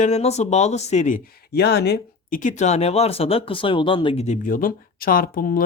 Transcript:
Nasıl bağlı? Seri. Yani iki tane varsa da kısa yoldan da gidebiliyordum. Çarpımlı.